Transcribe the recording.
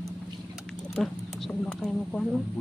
Ah, so makay mo kuan.